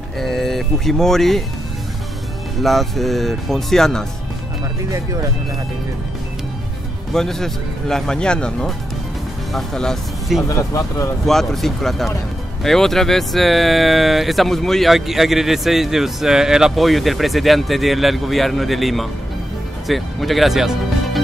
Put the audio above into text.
Fujimori, las Poncianas. ¿A partir de qué hora son las atenciones? Bueno, eso es las mañanas, ¿no? Hasta las 5. Hasta las 4 de la 4 o 5 de la tarde. Otra vez estamos muy agradecidos el apoyo del presidente del gobierno de Lima. Sí, muchas gracias.